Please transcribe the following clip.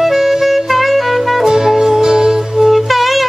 (no speech)